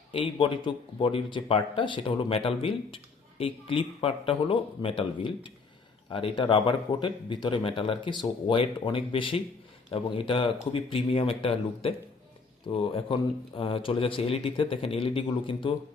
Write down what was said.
এই বডির যে পার্টটা সেটা হলো মেটাল বিল্ড, এই ক্লিপ পার্টটা হলো মেটাল বিল্ড, আর এটা রাবার কোটেড, ভিতরে মেটাল আর কি। সো ওয়েট অনেক বেশি এবং এটা খুবই প্রিমিয়াম একটা লুক দেয়। তো এখন চলে যাচ্ছে এলইডিতে। দেখেন এলইডিগুলো কিন্তু